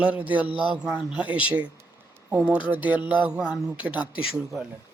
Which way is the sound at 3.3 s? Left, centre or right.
Centre.